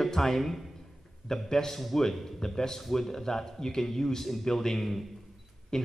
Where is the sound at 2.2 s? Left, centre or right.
Centre.